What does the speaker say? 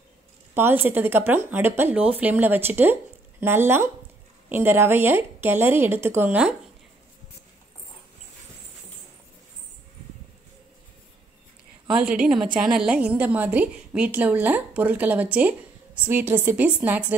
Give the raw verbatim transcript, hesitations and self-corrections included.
பால் சேர்த்ததுக்கப்புறம் அடுப்பை லோ ஃப்ளேமில் வச்சுட்டு நல்லா இந்த ரவையை கிளறி எடுத்துக்கோங்க. ஆல்ரெடி நம்ம சேனலில் இந்த மாதிரி வீட்டில் உள்ள பொருட்களை வச்சு sweet recipe, snacks.